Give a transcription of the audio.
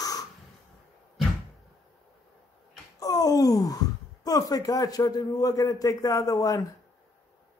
Oh, perfect headshot, and we were going to take the other one.